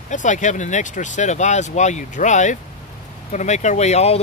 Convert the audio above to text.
That's like having an extra set of eyes while you drive. Going to make our way all the